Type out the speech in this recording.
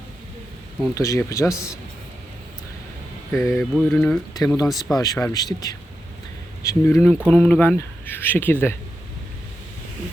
Montajı yapacağız. Bu ürünü Temu'dan sipariş vermiştik. Şimdi ürünün konumunu ben şu şekilde.